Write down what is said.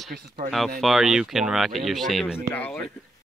How far you can rocket your semen.